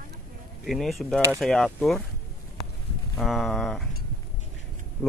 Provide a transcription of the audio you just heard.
Ini sudah saya atur.